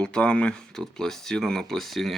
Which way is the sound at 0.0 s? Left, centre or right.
Centre.